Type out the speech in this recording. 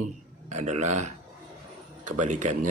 Adalah kebalikannya.